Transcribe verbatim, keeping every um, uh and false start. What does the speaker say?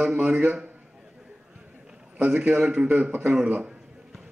మానిగా రాజకీయాలంటే ఉంటే పక్కన పెడదాం.